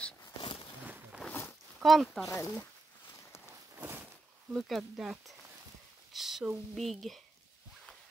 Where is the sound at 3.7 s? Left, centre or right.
Right.